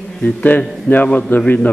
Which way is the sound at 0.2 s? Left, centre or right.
Left.